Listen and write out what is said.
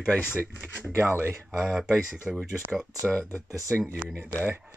Basic galley. Basically, we've just got the sink unit there.